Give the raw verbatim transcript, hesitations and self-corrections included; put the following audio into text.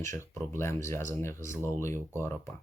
Інших проблем, зв'язаних з ловлею коропа.